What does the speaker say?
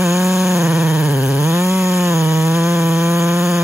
(no speech)